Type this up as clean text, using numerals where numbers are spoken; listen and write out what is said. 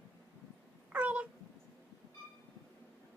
और।